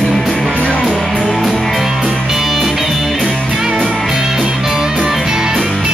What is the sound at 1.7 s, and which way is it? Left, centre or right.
Music, centre.